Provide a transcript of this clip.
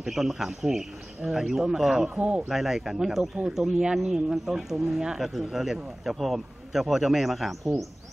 เป็นต้นมะขามคู่ อายุ ต้นมะขามคู่ ไล่ๆกัน มัน ครับ ตัวผู้ตัวเมียนี่มันต้นตัวเมีย ก็คือเขาเรียกเจ้าพ่อเจ้าแม่มะขามคู่